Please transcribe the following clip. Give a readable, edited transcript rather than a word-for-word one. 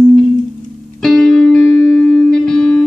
(no speech)